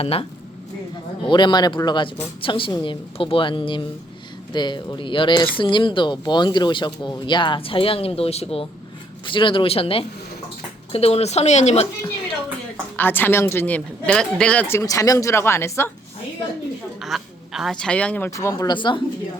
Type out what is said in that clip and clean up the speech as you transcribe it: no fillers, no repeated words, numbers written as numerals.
맞나? 오랜만에 불러가지고 청심님, 보보아님, 네 우리 열애수님도 먼 길 오셨고, 야 자유양님도 오시고 부지런히 들어오셨네. 근데 오늘 선우현님은 아 자명주님, 내가 지금 자명주라고 안 했어? 자유양님을 두 번 불렀어?